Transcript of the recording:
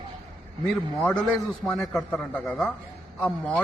మీరు మోడలైజ్ ఉస్మానియా కడతారంట కదా, ఆ.